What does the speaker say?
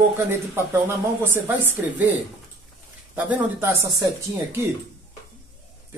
Caneta e papel na mão, você vai escrever. Tá vendo onde está essa setinha aqui?